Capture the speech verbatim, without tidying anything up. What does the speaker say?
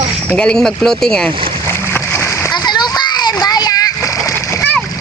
Ang galing mag-floating ah. Nasa lupa eh, baya! Ay!